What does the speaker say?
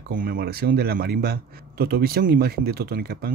Conmemoración de la marimba, Totovisión, imagen de Totonicapán.